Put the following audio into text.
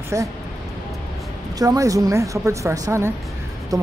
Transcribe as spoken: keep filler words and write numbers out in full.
Café. Vou tirar mais um, né? Só pra disfarçar, né? Tomar